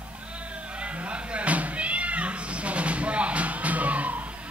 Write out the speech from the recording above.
Now I've got, this is called a prop.